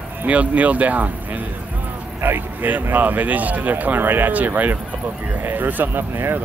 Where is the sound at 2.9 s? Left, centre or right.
Right.